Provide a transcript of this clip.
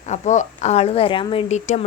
അപ്പോൾ ആൾ വരാൻ വേണ്ടിയിട്ട് നമ്മൾ.